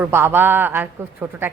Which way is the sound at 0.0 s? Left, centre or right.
Centre.